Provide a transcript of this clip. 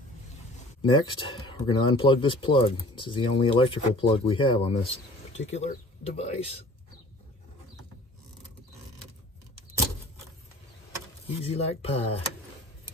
Next, we're going to unplug this plug. This is the only electrical plug we have on this particular device. Easy like pie.